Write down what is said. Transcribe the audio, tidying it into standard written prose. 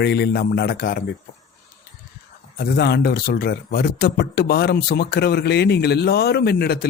வழிகளில் நாம் நடக்க ஆரம்பிப்போம். அதுதான் ஆண்டவர் சொல்றார், வருத்தப்பட்டு பாரம் சுமக்கிறவர்களே நீங்கள் எல்லாரும் என்னிடத்தில்.